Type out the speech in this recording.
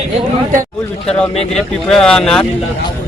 फुल विठ्ठलराव मेघरे, पिपळा राहणार.